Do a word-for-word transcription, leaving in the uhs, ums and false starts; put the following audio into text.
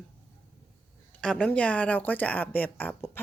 อาบน้ำยาเราก็จะอาบแบบอาบ